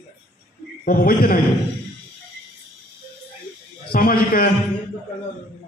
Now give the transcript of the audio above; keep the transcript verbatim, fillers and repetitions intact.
ಒಬ್ಬ ವೈದ್ಯನಾಗಿ ಸಾಮಾಜಿಕ.